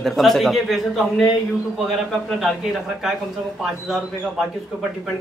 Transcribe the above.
कम से कम? देखिए वैसे तो हमने यूट्यूब वगैरह पे अपना डाल के रख रखा है कम से कम 5000 रुपये का, बाकी उसके ऊपर डिपेंड।